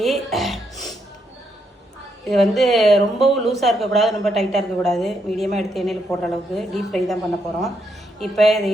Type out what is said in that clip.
இது வந்து ரொம்பவும் லூஸாக இருக்கக்கூடாது, ரொம்ப டைட்டாக இருக்கக்கூடாது. மீடியமாக எடுத்து எண்ணெயில் போடுற அளவுக்கு டீப் ஃப்ரை தான் பண்ண போகிறோம். இப்போ இதை.